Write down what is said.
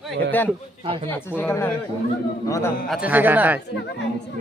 Captain. अच्छे से खेलना। अच्छे से खेलना।